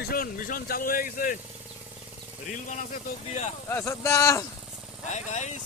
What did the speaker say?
Mission mission চালু হয়ে গেছে, রিল বানাছে তোক দিয়া। সর্দার। Hi guys.